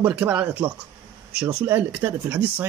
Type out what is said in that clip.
الكبائر على الإطلاق. مش الرسول قال في الحديث الصحيح.